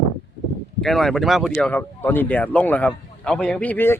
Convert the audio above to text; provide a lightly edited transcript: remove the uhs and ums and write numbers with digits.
ไกลหน่อยบริมาผู้เดียวครับ ตอนนี้แดดลงแล้วครับ เอาไปยังพี่พี่